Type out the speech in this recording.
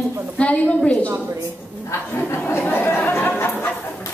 Not even Bridget.